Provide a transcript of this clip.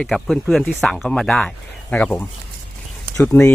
กับเพื่อนๆที่สั่งเข้ามาได้นะครับผม ชุดนี้